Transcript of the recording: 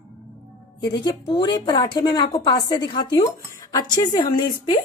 ये देखिए पूरे पराठे में मैं आपको पास से दिखाती हूँ, अच्छे से हमने इस पे।